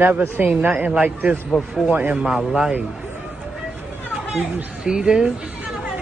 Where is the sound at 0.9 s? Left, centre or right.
Right.